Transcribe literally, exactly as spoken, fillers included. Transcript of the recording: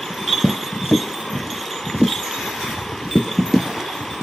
(no speech)